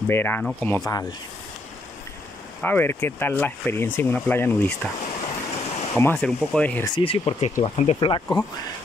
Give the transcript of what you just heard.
Verano como tal. A ver qué tal la experiencia en una playa nudista. Vamos a hacer un poco de ejercicio porque estoy bastante flaco.